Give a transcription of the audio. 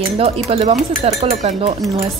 Y pues le vamos a estar colocando nuestro